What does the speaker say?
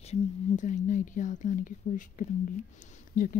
Design ideas लाने की कोशिश करूँगी, जो कि।